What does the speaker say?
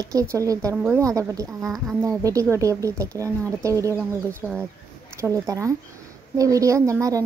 தைக்க சொல்லி தரும்போது அதை பற்றி அந்த பெட்டிக்கோட்டு எப்படி தைக்கிறேன்னு அடுத்த வீடியோவில் உங்களுக்கு சொல்லித்தரேன். இந்த வீடியோ இந்த மாதிரி.